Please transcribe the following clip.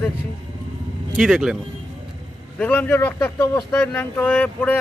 দেখছি। কি দেখলেন? দেখলাম যে রক্তাক্ত অবস্থায় ন্যাংটো হয়ে পড়ে।